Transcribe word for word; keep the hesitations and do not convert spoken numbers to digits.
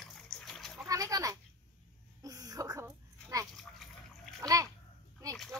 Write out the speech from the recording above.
មកខាងនេះកូនណែណែអូនណែនេះយក។